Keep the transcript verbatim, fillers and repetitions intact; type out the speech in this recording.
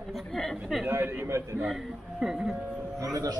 המדינה הלאימה את אל על.